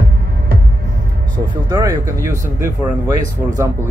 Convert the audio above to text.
So Filterra you can use in different ways. For example,